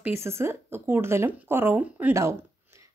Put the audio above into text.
Pieces കൂടുതലും കുറവും ഉണ്ടാവും.